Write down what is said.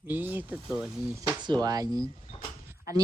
มีแต่ตัวนี้สวยๆ อันนี้